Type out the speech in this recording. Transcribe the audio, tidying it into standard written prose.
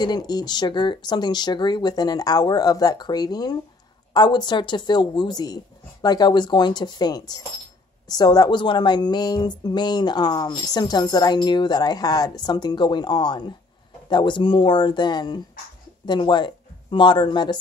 Didn't eat sugar, something sugary within an hour of that craving, I would start to feel woozy, like I was going to faint. So that was one of my main symptoms that I knew that I had something going on that was more than what modern medicine.